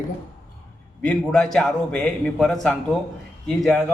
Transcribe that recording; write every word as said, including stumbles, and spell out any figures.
बिनबुडाचे आरोप आहे. मी परत सांगतो की जळगाव.